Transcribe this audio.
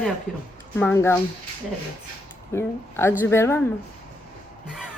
Yapıyorum. Mangal. Evet. Ya, acı biber var mı?